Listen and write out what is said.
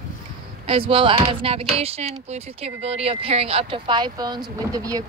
As well as navigation, Bluetooth capability of pairing up to 5 phones with the vehicle.